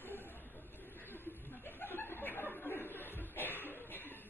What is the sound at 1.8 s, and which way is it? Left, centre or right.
Chuckle, left.